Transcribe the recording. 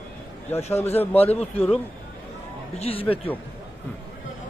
Ya şu an mesela mahallede oturuyorum. Bir hizmet yok.